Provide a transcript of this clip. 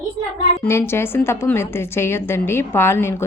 నేను చేసిన తప్పు మీరు చేయొద్దండి. పాలు నేను.